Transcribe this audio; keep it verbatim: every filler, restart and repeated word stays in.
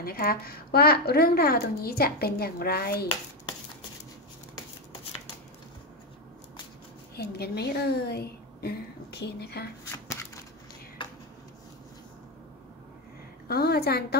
นะคะว่าเรื่องราวตรงนี้จะเป็นอย่างไร เห็นกันไหมเอ่ยอ่าโอเคนะคะ อ๋ออาจารย์